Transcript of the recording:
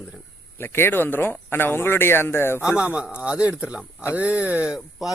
இல்லை, கேடு வந்துடும். ஆனால் உங்களுடைய அந்த ஆமாம் ஆமாம், அது எடுத்துடலாம். அது.